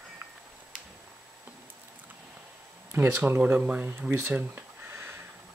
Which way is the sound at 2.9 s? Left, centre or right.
Right.